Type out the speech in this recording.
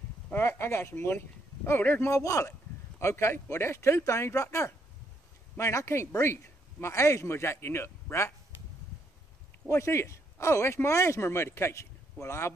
All right, I got some money. Oh, there's my wallet. Okay, well, that's two things right there. Man, I can't breathe. My asthma's acting up, right? What's this? Oh, that's my asthma medication. Well, I'll